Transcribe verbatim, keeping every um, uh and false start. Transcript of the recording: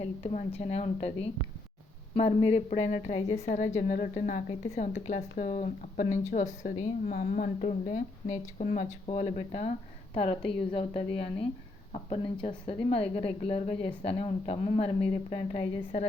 Health మంచిగానే ఉంటుంది. మరి మీరు ఎప్పుడైనా ట్రై చేశారా జొన్న రొట్టె? నాకైతే సెవెంత్ క్లాస్లో అప్పటి నుంచి వస్తుంది. మా అమ్మ అంటుండే, నేర్చుకుని మర్చిపోవాలి బేటా, తర్వాత యూజ్ అవుతుంది అని. అప్పటి నుంచి వస్తుంది. మా దగ్గర రెగ్యులర్గా చేస్తూనే ఉంటాము. మరి మీరు ఎప్పుడైనా ట్రై చేస్తారా?